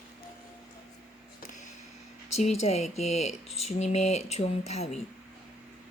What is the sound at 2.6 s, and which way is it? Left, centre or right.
Speech, left.